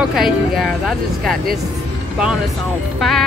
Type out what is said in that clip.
Okay, you guys, I just got this bonus on 5.